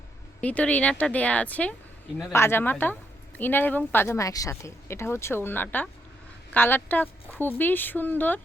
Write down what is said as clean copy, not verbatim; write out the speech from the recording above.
ভিতরে ইনারটা দেয়া আছে, পাজামাটা ইনার এবং পাজামা একসাথে। এটা হচ্ছে ওড়নাটা, কালারটা খুবই সুন্দর।